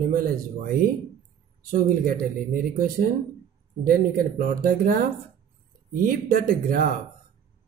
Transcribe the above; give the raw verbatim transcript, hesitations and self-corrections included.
As y, so we'll get a linear equation. Then you can plot the graph. If that graph